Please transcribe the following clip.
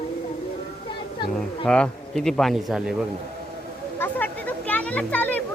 हा, किती पाणी चालले बघ ना. असं वाटतं तो कॅनलच चालू आहे.